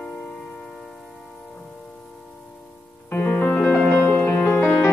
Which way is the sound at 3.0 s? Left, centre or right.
Left.